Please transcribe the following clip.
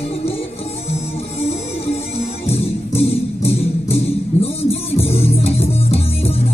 No girl can't tell me about my mother.